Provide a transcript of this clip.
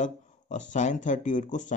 और साइन 38 को।